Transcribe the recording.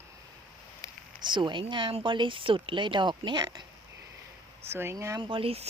สวยงามบริสุทธิ์เลยดอกเนี้ย สวยงามบริ